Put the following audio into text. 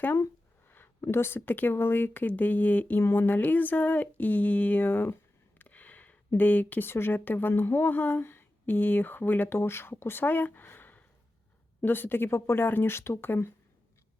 Досить таки великий, де є і Мона Ліза, і деякі сюжети Ван Гога, і хвиля того ж Хокусая. Досить такі популярні штуки.